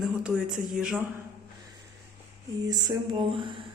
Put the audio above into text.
Готується їжа. І символ.